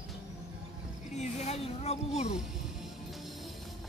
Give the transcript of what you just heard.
Bilisi khabirura mukhuru.